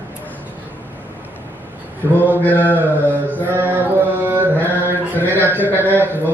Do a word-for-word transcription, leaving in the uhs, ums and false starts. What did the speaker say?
शुभमंगल सावधान. सगळ्यांनी अक्षर टाका. शुभ.